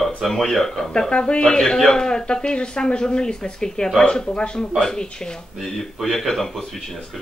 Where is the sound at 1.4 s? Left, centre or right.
Centre.